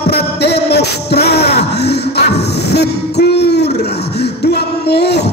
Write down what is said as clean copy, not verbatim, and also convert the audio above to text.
Para demonstrar a figura do amor.